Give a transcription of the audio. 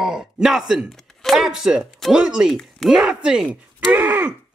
Nothing. Absolutely nothing.